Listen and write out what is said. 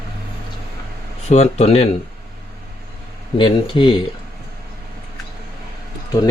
ส่วนตัวเน้น เน้นที่